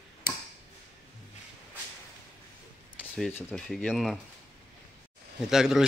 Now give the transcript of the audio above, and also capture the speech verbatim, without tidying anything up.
Светит офигенно. Итак, друзья.